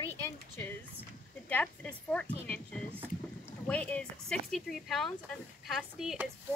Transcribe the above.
3 inches. The depth is 14 inches. The weight is 63 pounds and the capacity is